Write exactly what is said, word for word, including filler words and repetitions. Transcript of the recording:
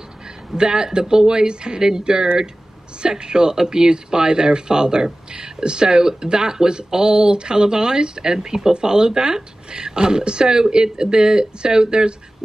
That the boys had endured sexual abuse by their father. So that was all televised and people followed that. Um, so it the so there's.